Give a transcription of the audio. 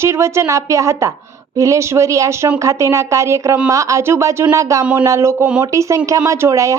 આશીર્વચન આપ્યા હતા. ભીલેશ્વરી આશ્રમ ખાતેના કાર્યક્રમમાં આજુબાજુના ગામોના લોકો મોટી સંખ્યામાં જોડાયા.